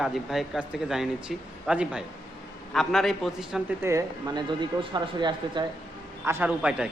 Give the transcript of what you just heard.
রাজীব ভাইয়ের কাছ থেকে জানিয়ে নিচ্ছি। রাজীব ভাই, আপনার এই প্রতিষ্ঠানটিতে মানে যদি কেউ সরাসরি আসতে চায়, আসার উপায়টা?